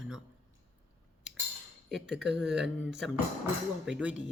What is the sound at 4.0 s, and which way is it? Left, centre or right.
Speech, centre.